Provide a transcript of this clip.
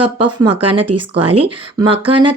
Cup of makhana తీసుకోవాలి. మకానా.